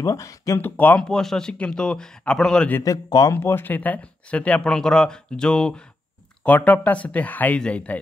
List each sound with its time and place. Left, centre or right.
0.0 s speech: left
0.6 s speech: left
1.0 s speech: centre
2.8 s speech: left
3.3 s speech: left